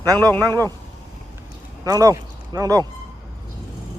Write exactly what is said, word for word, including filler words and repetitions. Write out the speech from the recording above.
นั่งลงนั่งลง นั่งลงนั่งลง